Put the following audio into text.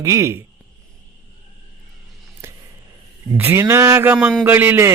ஜினாகமங்களிலே.